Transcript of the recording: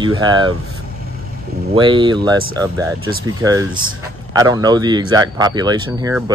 You have way less of that just because I don't know the exact population here, but